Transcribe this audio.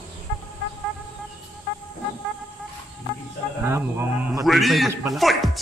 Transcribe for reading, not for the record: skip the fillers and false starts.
Ah, mukhang matibay, mas pala.